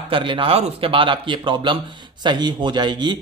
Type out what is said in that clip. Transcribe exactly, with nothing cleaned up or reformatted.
कर लेना है और उसके बाद आपकी ये प्रॉब्लम सही हो जाएगी।